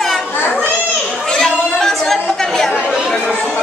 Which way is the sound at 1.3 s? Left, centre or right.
Centre.